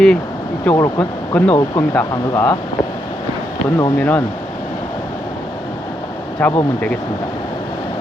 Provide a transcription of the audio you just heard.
이쪽으로 건너올 겁니다. 황어가 건너오면은 잡으면 되겠습니다.